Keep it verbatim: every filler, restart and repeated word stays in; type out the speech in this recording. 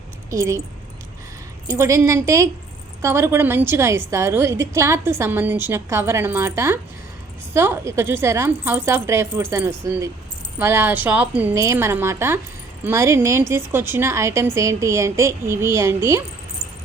ఇది ఇంకోటి ఏంటంటే కవర్ కూడా మంచిగా ఇస్తారు. ఇది క్లాత్ సంబంధించిన కవర్ అనమాట. సో ఇక్కడ చూసారా, house of dry fruits అని వస్తుంది, వాళ్ళ షాప్ నేమ్ అనమాట. మరి నేను తీసుకొచ్చిన ఐటమ్స్ ఏంటి అంటే ఇవి అండి.